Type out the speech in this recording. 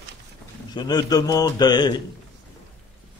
Je ne demandais.